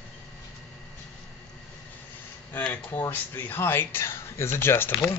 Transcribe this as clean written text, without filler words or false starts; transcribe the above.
And of course the height is adjustable.